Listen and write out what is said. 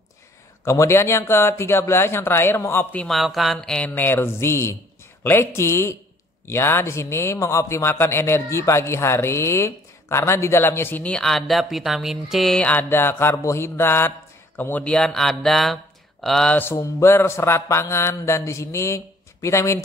Kemudian yang ke-13, yang terakhir, mengoptimalkan energi. Leci ya di sini mengoptimalkan energi pagi hari karena di dalamnya sini ada vitamin C, ada karbohidrat, kemudian ada sumber serat pangan, dan di sini vitamin